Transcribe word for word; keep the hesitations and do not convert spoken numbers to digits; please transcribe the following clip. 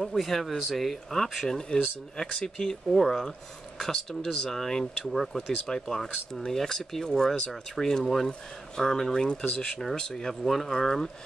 What we have as a option is an X C P Aura custom designed to work with these bite blocks. And the X C P Aura is our three in one arm and ring positioner. So you have one arm.